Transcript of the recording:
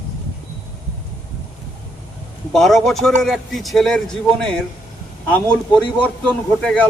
12 বছরের একটি ছেলের জীবনের আমূল পরিবর্তন ঘটে গেল।